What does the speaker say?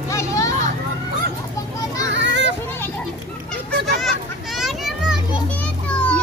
Ayo.